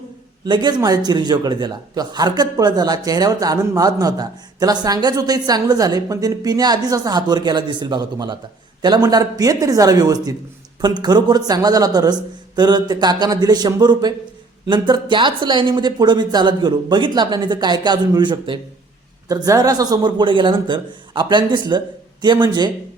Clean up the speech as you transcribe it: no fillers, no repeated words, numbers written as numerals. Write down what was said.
लगेच माझ्या चिरंजीवकडे दिला. तो हरकत पळत आला, चेहऱ्यावरचा आनंद मावत नव्हता. त्याला सांगायचं होतं हे चांगलं झालंय, पण त्याने पिण्याआधीच असा हातवर केला दिसेल बघा तुम्हाला आता. त्याला म्हटलं, अरे पिये तरी जरा व्यवस्थित. पण खरोखरच चांगला झाला होता रस. तर ते काकांना दिले 100 रुपये. नंतर त्याच लाईनीमध्ये पुढं मी चालत गेलो. बघितलं आपल्याला इथं काय काय अजून मिळू शकतंय. तर जरासा समोर पुढे गेल्यानंतर आपल्याला दिसलं ते म्हणजे.